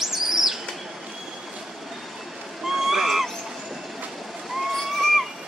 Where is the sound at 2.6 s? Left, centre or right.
Centre.